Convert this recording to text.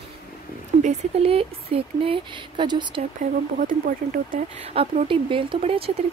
Basically सेकने का जो स्टेप है वो बहुत इंपॉर्टेंट होता है। आप रोटी बेल तो बड़े अच्छे तरीके।